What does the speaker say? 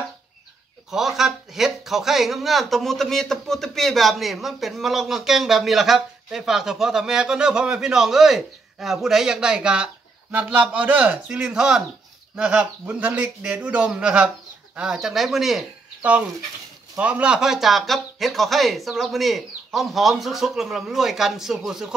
ขอคัดเห็ดเข้าไข่งามๆ ตะมุตะมิตะปุตะปีแบบนี้ มันเป็นมะลอกงอแกงแบบนี้แหละครับ ไปฝากเฒ่าพ่อเฒ่าแม่ก่อนเด้อพ่อแม่พี่น้องเอ้ย ผู้ใดอยากได้กะนัดรับเอาเด้อ สิรินธรนะครับ บุณฑริก เดชอุดมนะครับ จังใดมื้อนี้ต้องขออำลาพาจากกับเห็ดเข้าไข่สำหรับมื้อนี้ หอมๆ สุกๆ ร่ำๆ รวยๆ กันสู่ผู้สู่ค